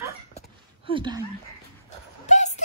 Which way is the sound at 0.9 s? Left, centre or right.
Centre.